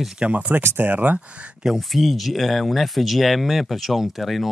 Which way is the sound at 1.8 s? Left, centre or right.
Centre.